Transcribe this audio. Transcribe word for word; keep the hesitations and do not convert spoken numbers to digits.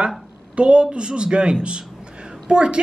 Todos os ganhos. Por que